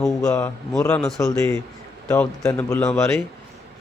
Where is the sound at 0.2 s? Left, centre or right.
Centre.